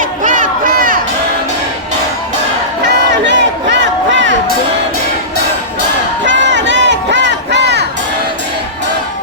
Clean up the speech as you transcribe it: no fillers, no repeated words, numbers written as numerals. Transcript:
각하! 탄핵 각하! 탄핵 각하!